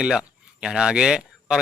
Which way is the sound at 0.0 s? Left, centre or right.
Centre.